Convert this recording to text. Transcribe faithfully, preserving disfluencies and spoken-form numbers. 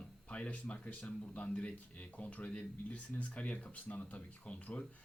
Paylaştım arkadaşlar, buradan direkt e, kontrol edebilirsiniz. Kariyer kapısından da tabii ki kontrol.